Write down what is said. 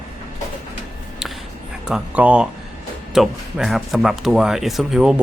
ก็จบนะครับสำหรับตัว ASUS VivoBook.